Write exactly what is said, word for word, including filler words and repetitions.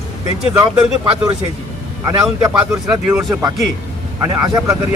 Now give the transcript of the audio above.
त्यांची जबाबदारी होती पाच वर्षाची आणि अजून त्या पाच वर्षाला दीड वर्ष बाकी आणि अशा प्रकारे.